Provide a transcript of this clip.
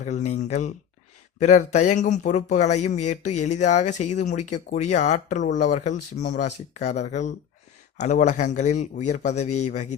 நீங்கள். பிறர் தயங்கும் பொறுப்புகளையும் ஏற்று எளிதாக செய்து முடிக்கக்கூடிய ஆற்றல் உள்ளவர்கள் சிம்மம் ராசிக்காரர்கள். அலுவலகங்களில் உயர் பதவியை வகி.